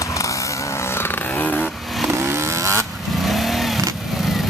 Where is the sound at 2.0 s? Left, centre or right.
Right.